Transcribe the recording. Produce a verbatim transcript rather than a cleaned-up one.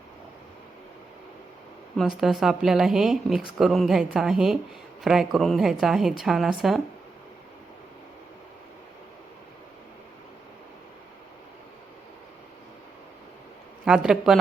मस्त असं आपल्याला हे मिक्स करून घ्यायचं आहे, फ्राय करून घ्यायचं आहे छान असं. अद्रक पण.